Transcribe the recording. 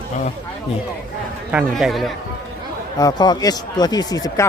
อ๋อนี่ ท่านนี้ได้กันแล้ว คอก H ตัวที่